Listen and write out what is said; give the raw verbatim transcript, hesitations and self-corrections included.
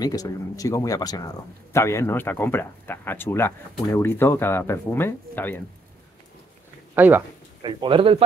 Mí, que soy un chico muy apasionado. Está bien, ¿no? Esta compra, está chula. Un eurito cada perfume, está bien. Ahí va. El poder del